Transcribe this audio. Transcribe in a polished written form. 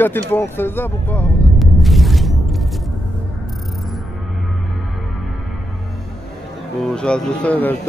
Telefon qilsangizlar bu. Xo'sh, aziz do'stlar.